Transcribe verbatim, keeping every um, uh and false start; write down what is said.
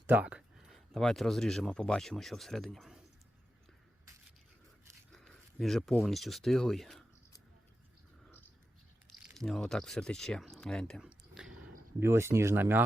Так, давайте розріжемо, побачимо, що всередині. Він же повністю стиглий. З нього так все тече. Гляньте. Білосніжна.